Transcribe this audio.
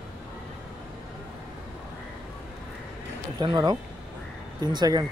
Captain बनाओ 3 second.